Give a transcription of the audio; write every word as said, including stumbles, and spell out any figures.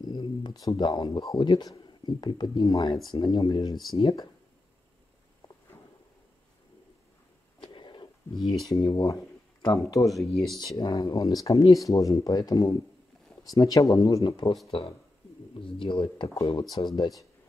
Вот сюда он выходит и приподнимается. На нем лежит снег. Есть у него, там тоже есть, он из камней сложен, поэтому сначала нужно просто сделать такой вот, создать.